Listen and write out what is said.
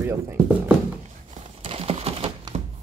Real thing.